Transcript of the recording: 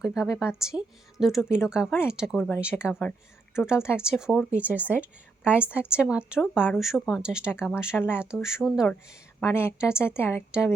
একইভাবে পাচ্ছি দুটো পিলো কাভার, একটা কোলবালিশের কাভার। টোটাল থাকছে 4 পিসের সেট। প্রাইস থাকছে মাত্র 1250 টাকা। মাশাআল্লাহ, এত সুন্দর, মানে একটার চাইতে আরেকটা।